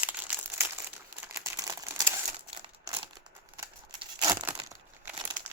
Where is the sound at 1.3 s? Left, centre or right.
Centre.